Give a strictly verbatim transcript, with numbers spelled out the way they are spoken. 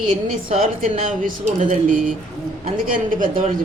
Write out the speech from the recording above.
ఎన్నిసార్లు తిన్నా విసుగు ఉండదండి. అందుకేనండి పెద్దవాళ్ళు.